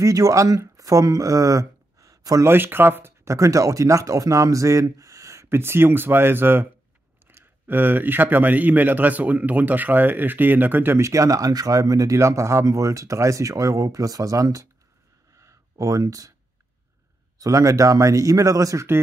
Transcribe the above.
Video an von Leuchtkraft. Da könnt ihr auch die Nachtaufnahmen sehen, beziehungsweise ich habe ja meine E-Mail-Adresse unten drunter stehen. Da könnt ihr mich gerne anschreiben, wenn ihr die Lampe haben wollt. 30 Euro plus Versand. Und solange da meine E-Mail-Adresse steht,